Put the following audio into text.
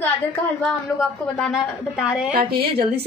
गाजर का हलवा हम लोग आपको बता रहे हैं ताकि ये जल्दी से।